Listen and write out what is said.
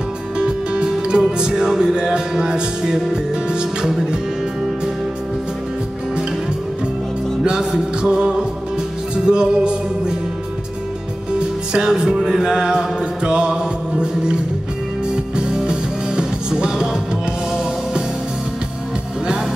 Don't tell me that my ship is coming in. Nothing comes to those who wait. Time's running out, the dog running in. So I want more.